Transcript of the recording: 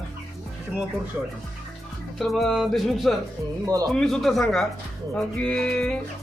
त्याच्यामुळे करू वाटलं. तर मग देशमुख सर, बोला. तुम्ही सुद्धा सांगा की.